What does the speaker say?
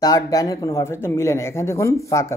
তার ডাইনের কোনো হরফের সাথে মিলে না। এখানে দেখুন ফাঁকা,